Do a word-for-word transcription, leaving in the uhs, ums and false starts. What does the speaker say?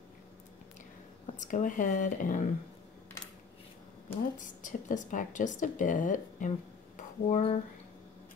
Let's go ahead and let's tip this back just a bit and pour.